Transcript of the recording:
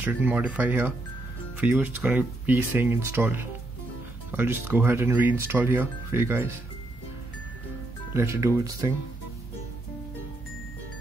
Written modify here. For you it's going to be saying install. So I'll just go ahead and reinstall here for you guys. Let it do its thing.